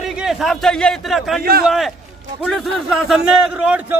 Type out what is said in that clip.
के हिसाब से ये इतना कांड हुआ है। पुलिस प्रशासन ने एक रोड।